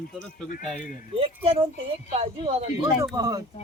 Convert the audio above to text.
सगळी तयारी झाली. एकच्या नंतर एक काय 1.5 हजार.